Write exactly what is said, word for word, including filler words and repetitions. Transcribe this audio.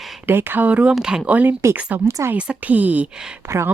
ได้เข้าร่วมแข่งโอลิมปิกสมใจสักทีพร้อม